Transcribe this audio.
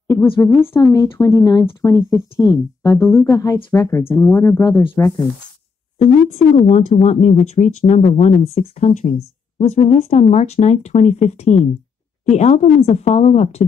It was released on May 29, 2015, by Beluga Heights Records and Warner Brothers Records. The lead single Want to Want Me, which reached number 1 in 6 countries, was released on March 9, 2015. The album is a follow-up to